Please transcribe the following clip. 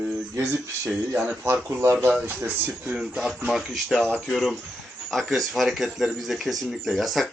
Gezip şeyi, yani parkurlarda işte sprint atmak, işte atıyorum agresif hareketler bize kesinlikle yasak.